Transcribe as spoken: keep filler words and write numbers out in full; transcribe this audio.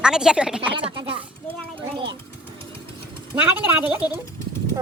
અમે જ્યાં. ના, રાહ જોઈએ.